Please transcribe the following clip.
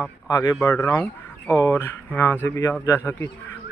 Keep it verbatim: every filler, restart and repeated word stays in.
आगे बढ़ रहा हूँ और यहाँ से भी आप जैसा कि।